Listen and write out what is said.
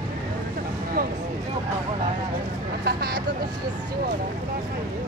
又跑过来了，哈哈，这都气死我了。